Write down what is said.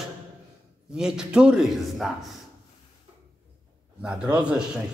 Niektórych z nas na drodze szczęśliwej.